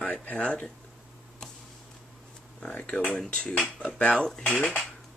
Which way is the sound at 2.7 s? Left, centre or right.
Left.